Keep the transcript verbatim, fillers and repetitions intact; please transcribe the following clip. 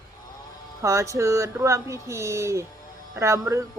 ขอเชิญร่วมพิธี รำลึก